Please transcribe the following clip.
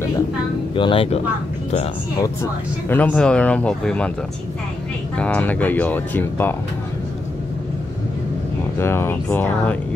等等，有那个，对啊，猴子，观众朋友、观众朋友不用慢走。刚刚那个有警报，我这样说。